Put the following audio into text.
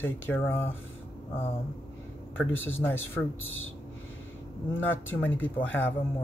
Take care of, produces nice fruits. Not too many people have them.